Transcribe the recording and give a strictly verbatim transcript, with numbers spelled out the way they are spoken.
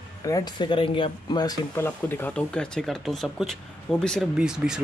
Red से करेंगे। अब मैं सिंपल आपको दिखाता हूँ कैसे करता हूँ सब कुछ, वो भी सिर्फ बीस बीस।